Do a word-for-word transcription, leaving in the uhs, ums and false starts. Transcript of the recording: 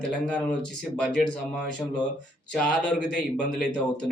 తెలంగాణలో వచ్చేసి బడ్జెట్ సమావేశంలో చాలా వరకు అయితే ఇబ్బందులు అయితే అవుతున్నాయి.